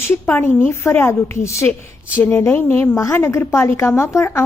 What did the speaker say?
દૂષિત પાણીની ફરિયાદ ઉઠી છે, જેને લઈને મહાનગરપાલિકામાં પણ આ